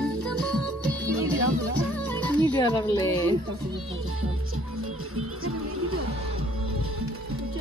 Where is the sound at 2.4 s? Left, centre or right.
Centre.